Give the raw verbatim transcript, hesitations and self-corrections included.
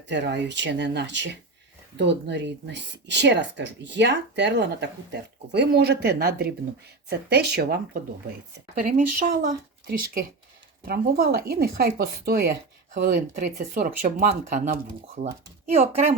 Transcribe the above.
Тираючи неначе до однорідності. І ще раз кажу, я терла на таку тертку. Ви можете на дрібну. Це те, що вам подобається. Перемішала, трішки трамбувала і нехай постоє хвилин тридцять-сорок, щоб манка набухла. І окремо.